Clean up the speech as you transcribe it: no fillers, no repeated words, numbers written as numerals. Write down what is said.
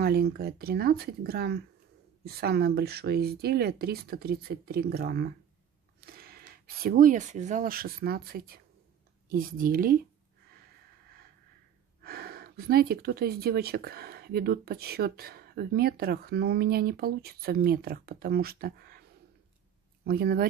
Маленькое 13 грамм и самое большое изделие 333 грамма. Всего я связала 16 изделий. Вы знаете, кто-то из девочек ведут подсчет в метрах, но у меня не получится в метрах, потому что в январе.